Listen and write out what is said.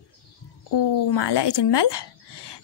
ومعلقة الملح.